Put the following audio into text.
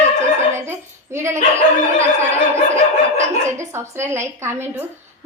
వచ్చేసి ఏంటంటే వీడియోలకి వెళ్ళే ముందు నా ఛానల్ ఇంకా సరే కొత్తగా వచ్చి subscribe, like, comment.